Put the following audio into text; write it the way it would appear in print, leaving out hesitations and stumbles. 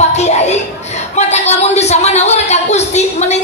Pak Kiai. Matak lamun bisa manawar ka Gusti mending.